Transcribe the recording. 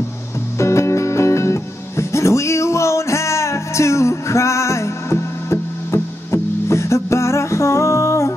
And we won't have to cry about a home.